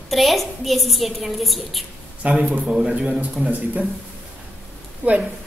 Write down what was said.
3, 17 al 18. Sami, por favor, ayúdanos con la cita. Bueno.